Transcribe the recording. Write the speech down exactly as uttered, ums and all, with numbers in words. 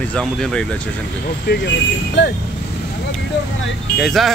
Nizamuddin railway സ്റ്റേഷനിലേക്ക്. കൈസാ.